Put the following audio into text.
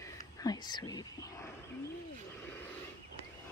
Hi, sweetie.